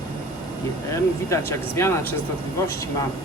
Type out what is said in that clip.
GM. Widać, jak zmiana częstotliwości ma